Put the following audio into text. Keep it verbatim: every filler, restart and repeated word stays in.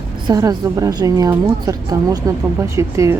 Зараз зображення Моцарта можна побачити.